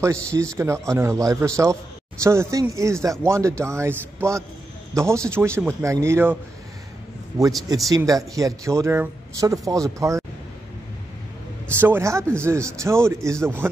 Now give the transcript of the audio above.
Place, she's gonna unalive herself. So the thing is that Wanda dies, but the whole situation with Magneto, which it seemed that he had killed her, sort of falls apart. So what happens is Toad is the one